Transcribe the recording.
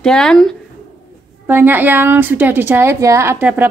Dan banyak yang sudah dijahit ya. Ada berapa?